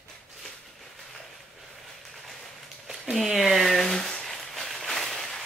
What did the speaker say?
And